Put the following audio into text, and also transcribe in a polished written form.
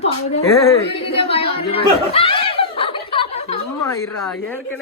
ஏய், இங்க பாரு. சும்மா இருடா, ஏற்கனவே.